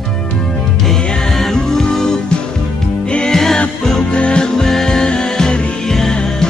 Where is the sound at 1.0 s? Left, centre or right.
Centre.